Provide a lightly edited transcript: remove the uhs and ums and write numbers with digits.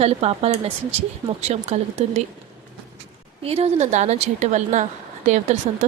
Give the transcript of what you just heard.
పాపాలు నశించి మోక్షం కలుగుతుంది. ఈ రోజున దానం చేయటం వలన దేవతలు.